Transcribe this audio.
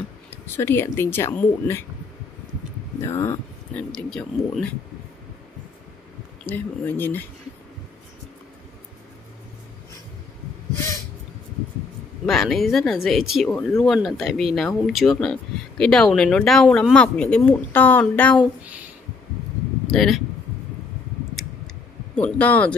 Xuất hiện tình trạng mụn này. Đó, tình trạng mụn này. Đây mọi người nhìn này. Bạn ấy rất là dễ chịu luôn, là tại vì là hôm trước là cái đầu này nó đau lắm, mọc những cái mụn to nó đau. Đây này. Mụn to ở dưới.